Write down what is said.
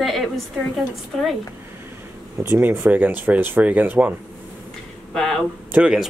It was 3 against 3. What do you mean 3 against 3? It's 3 against 1. Well. 2 against